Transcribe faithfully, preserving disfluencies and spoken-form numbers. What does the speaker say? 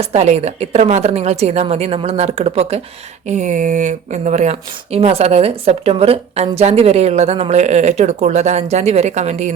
സ്ഥലം എഴുതുക. ഇത്ര മാത്രം നിങ്ങൾ ചെയ്താൽ മതി. നമ്മൾ നറുക്കെടുപ്പൊക്കെ എന്താ പറയുക, ഈ മാസം, അതായത് സെപ്റ്റംബർ അഞ്ചാം തീയതി വരെയുള്ളത് നമ്മൾ ഏറ്റെടുക്കുകയുള്ളൂ. അത് അഞ്ചാം തീയതി വരെ കമൻറ്റ് ചെയ്യുന്ന.